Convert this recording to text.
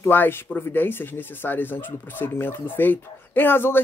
Atuais providências necessárias antes do prosseguimento do feito, em razão das